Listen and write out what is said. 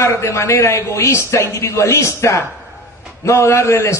De manera egoísta, individualista, no darle la